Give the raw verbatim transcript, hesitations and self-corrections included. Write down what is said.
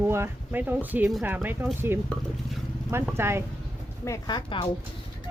นัวไม่ต้องชิมค่ะ ไม่ต้องชิม มั่นใจแม่ค้าเก่า